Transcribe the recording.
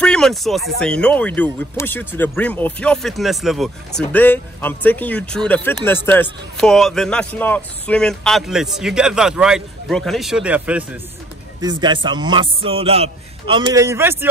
Freeman Sources, and you know what we do, we push you to the brim of your fitness level. Today, I'm taking you through the fitness test for the national swimming athletes. You get that right? Bro, can you show their faces? These guys are muscled up. I'm in the University.